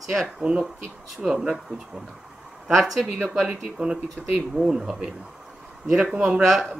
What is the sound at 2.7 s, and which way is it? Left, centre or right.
Speech, centre.